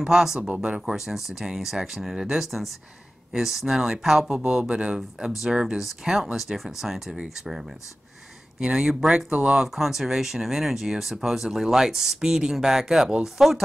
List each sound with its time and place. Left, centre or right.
0.0 s speech: centre
9.8 s speech: centre